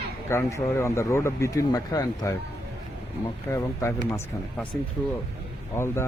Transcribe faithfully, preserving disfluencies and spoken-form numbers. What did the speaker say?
কারণ শহরে on the road of between Mecca and Taif, Mecca এবং তাইফের মাঝখানে, passing through all the.